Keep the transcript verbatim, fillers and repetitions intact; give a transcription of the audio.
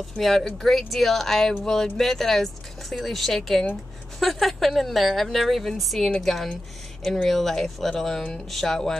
Helped me out a great deal. I will admit that I was completely shaking when I went in there. I've never even seen a gun in real life, let alone shot one.